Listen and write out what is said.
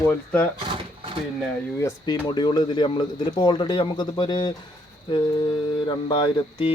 പോലത്തെ പിന്നെ USB module ഇതിൽ നമ്മൾ ഇതിലിപ്പോൾ ഓൾറെഡി നമുക്കിതിപ്പോൾ ഒരു 2000.